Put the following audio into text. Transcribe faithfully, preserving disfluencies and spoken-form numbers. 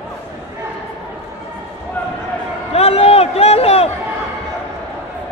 Κι άλλο, κι άλλο!